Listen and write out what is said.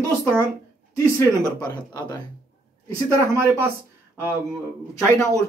हिंदुस्तान तीसरे नंबर पर आता है। इसी तरह हमारे पास चाइना और।